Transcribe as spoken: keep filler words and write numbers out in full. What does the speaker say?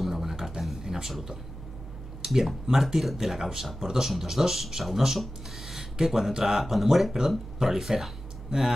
Una buena carta en, en absoluto. Bien, Mártir de la Causa, por dos, un dos dos, o sea, un oso, que cuando entra, cuando muere, perdón, prolifera.